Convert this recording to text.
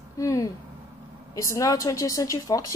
Is another 20th Century Fox?